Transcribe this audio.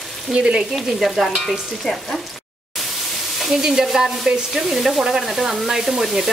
ഇനി ഇതിലേക്ക് ginger garlic paste ചേർക്കാം. ഇനി ജിഞ്ചർ ഗാർലിക് പേസ്റ്റും ഇതിൻ്റെ കൂടെ കിടന്നിട്ട് നന്നായിട്ട് മൊരിഞ്ഞിട്ട്